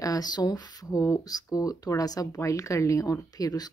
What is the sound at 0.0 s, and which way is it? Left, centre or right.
Speech, left.